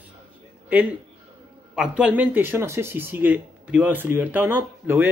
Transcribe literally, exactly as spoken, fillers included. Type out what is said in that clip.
Él actualmente, yo no sé si sigue privado de su libertad o no, lo voy a